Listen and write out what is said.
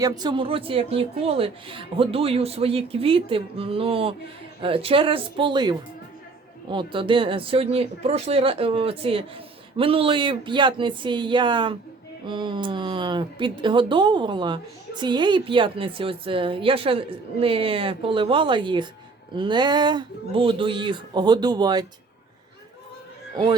Я в цьому році, як ніколи, годую свої квіти, ну, через полив. От, один, сьогодні, минулої п'ятниці я підгодовувала, цієї п'ятниці, ось, я ще не поливала їх, не буду їх годувати. Ось.